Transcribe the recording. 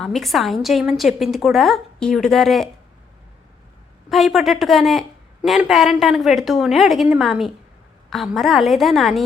మామికి సాయం చేయమని చెప్పింది కూడా ఈవిడగారే. భయపడ్డట్టుగానే నేను పేరంటానికి వెడుతూనే అడిగింది మామి, అమ్మ రాలేదా నాని?